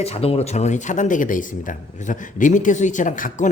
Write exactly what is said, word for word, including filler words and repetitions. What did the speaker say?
자동으로 전원이 차단되게 되어 있습니다. 그래서 limit 스위치랑 같거나.